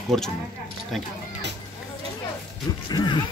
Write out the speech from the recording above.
కోరుచున్నాం. Thank you.